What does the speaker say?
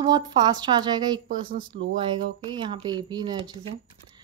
बहुत फास्ट आ जाएगा, एक पर्सन स्लो आएगा। ओके, यहाँ पे ये भी एनर्जीज है।